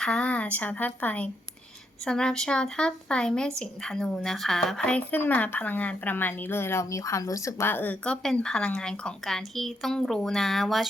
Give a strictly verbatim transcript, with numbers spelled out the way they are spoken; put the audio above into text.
ค่ะชาวธาตุไฟ สำหรับชาวธาตุไฟเมษสิงห์ธนูนะคะไพ่ขึ้นมาพลังงานประมาณนี้เลย เรามีความรู้สึกว่าเออ ก็เป็นพลังงานของการที่ต้องรู้นะว่า